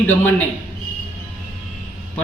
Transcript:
દમણને.